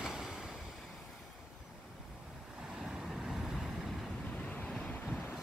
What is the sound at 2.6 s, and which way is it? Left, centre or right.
Vehicle, centre.